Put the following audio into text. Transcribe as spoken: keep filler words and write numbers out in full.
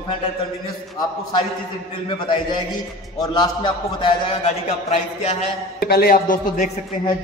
Continuous आपको सारी चीजें डिटेल में बताई जाएगी और लास्ट में आपको बताया जाएगा गाड़ी का प्राइस क्या है। पहले आप दोस्तों देख सकते हैं।